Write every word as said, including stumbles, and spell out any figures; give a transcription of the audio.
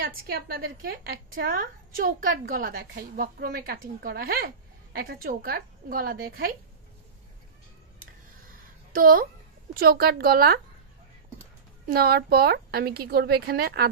আজকে আপনাদেরকে একটা চৌকাট গলা দেখাই, বক্রমে কাটিং করা। হ্যাঁ, একটা চৌকাট গলা দেখাই। তো চৌকাট গলা নেওয়ার পর আমি কি করব, এখানে।